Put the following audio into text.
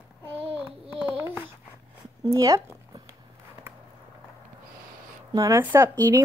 Yep. Lana, stop eating.